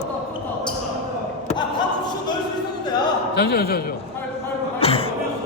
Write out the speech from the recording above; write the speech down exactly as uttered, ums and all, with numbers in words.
아, 방금 슛 넣을 수 있었는데, 아. 잠시만, 잠시만.